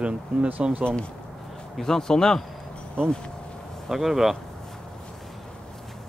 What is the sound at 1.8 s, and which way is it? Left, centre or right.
Speech, centre.